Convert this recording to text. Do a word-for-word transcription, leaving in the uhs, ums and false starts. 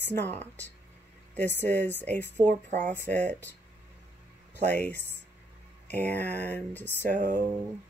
Not. This is a for-profit place, and so.